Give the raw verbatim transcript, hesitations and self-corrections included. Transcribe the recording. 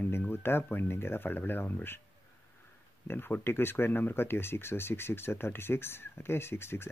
पोइन्टदेखिको उता पोइन्टदेखि यता Falta Falta लगाउनुपर्छ। Then फोर्टीको square number कति हो? सिक्स हो। सिक्स सिक्स छ thirty six. Okay, six six.